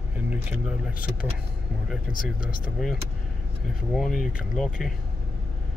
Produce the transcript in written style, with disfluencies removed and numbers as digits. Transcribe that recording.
And you can drive like super mode. I can see that's the wheel, and if you want it, you can lock it.